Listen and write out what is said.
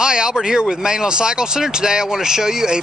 Hi, Albert here with Mainland Cycle Center. Today I want to show you a